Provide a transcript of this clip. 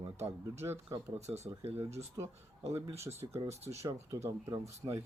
Так, бюджетка, процесор Helio G100, але більшості користувачам, хто там прям в.